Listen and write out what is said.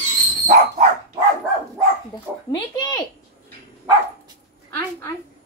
Mickey, I I.